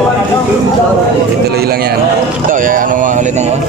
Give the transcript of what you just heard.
Ituloy lang yan. Ito, ano mga ulit ng